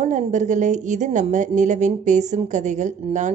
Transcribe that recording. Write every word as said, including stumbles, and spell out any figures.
நண்பர்களே, இது நம்ம நிலவின் பேசும் கதைகள். நான்.